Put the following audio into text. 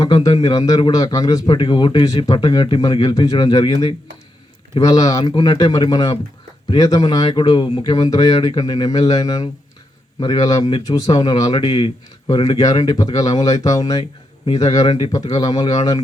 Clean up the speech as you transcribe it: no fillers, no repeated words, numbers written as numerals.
నమ్మకంతో మీరు అందరూ కూడా కాంగ్రెస్ పార్టీకి ఓటేసి పట్టం కట్టి మనం గెలిపించడం జరిగింది. ఇవాళ అనుకున్నట్టే మరి మన ప్రియతమ నాయకుడు ముఖ్యమంత్రి అయ్యాడు. ఇక్కడ నేను ఎమ్మెల్యే అయినాను. మరి ఇవాళ మీరు చూస్తూ ఉన్నారు, ఆల్రెడీ 2 గ్యారంటీ పథకాలు అమలు అవుతూ ఉన్నాయి. మిగతా గ్యారంటీ పథకాలు అమలు కావడానికి.